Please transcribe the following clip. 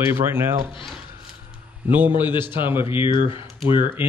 Right now. Normally this time of year, we're